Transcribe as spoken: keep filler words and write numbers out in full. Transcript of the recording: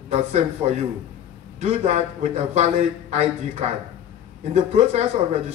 Your SIM for you. Do that with a valid I D card. In the process of registration,